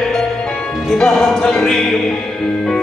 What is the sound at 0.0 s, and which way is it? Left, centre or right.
Music, centre.